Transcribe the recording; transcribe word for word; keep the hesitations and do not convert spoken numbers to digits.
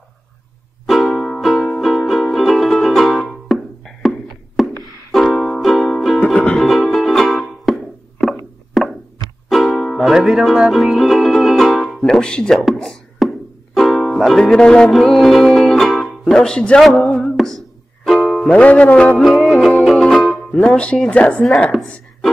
My baby don't love me. No, she don't. My baby don't love me. No, she don't. My baby don't love me. No, she does not.